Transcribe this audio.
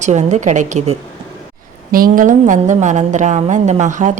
வந்து கிடைக்கிது. நீங்களும் வந்து மறந்துடாமல் இந்த மகா.